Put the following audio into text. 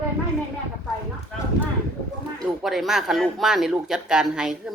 ได้ไม่แม่แม่ก็ไปเนาะมาลูกบ่มา ลูกบ่ได้มาคันลูกมานี่ลูกจัดการให้คือ